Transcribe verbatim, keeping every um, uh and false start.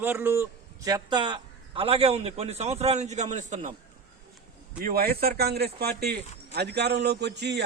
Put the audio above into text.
కవర్లు, చెత్త అలాగే ఉంది. కొన్ని సంవత్సరాల నుంచి గమనిస్తున్నాం. ఈ వైఎస్ఆర్ కాంగ్రెస్ పార్టీ అధికారంలోకి వచ్చి.